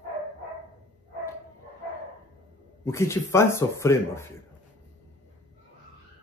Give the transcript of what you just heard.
O que te faz sofrer, meu filho?